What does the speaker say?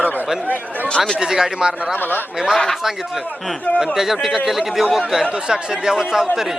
पण आम्ही त्याची गाडी मारणार, आम्हाला म्हणजे मागून सांगितलं, पण त्याच्यावर टीका केली की देव बघतोय आणि तो साक्षात देवाचा अवतार आहे.